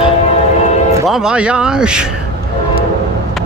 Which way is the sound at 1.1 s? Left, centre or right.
Centre.